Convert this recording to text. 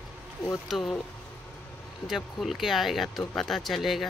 वो तो जब खुल के आएगा तो पता चलेगा।